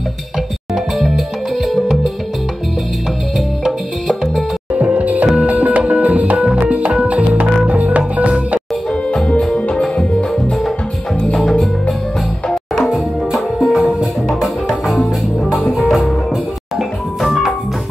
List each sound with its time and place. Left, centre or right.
0.9 s music: centre
3.3 s music: centre
4.7 s music: right
9.3 s music: centre
12.4 s music: centre
17.2 s music: centre